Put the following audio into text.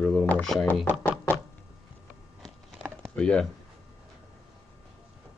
A little more shiny. But yeah.